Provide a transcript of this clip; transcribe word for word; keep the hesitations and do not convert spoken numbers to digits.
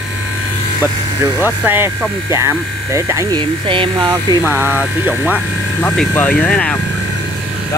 Bịch rửa xe không chạm để trải nghiệm xem khi mà sử dụng á nó tuyệt vời như thế nào.